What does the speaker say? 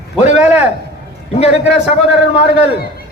ஒருவேளை இங்க இருக்கிற சகோதரர்மார்கள்